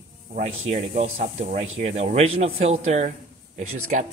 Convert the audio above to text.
Right here, it goes up to right here. The original filter, it's just got